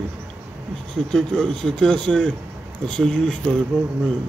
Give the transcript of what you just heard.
C'était assez juste à l'époque, mais.